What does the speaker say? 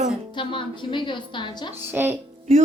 Tamam, kime göstereceğim? Şey.